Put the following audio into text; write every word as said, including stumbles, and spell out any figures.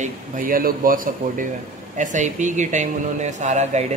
भैया लोग बहुत सपोर्टिव हैं। S I P के टाइम उन्होंने सारा गाइडेंस।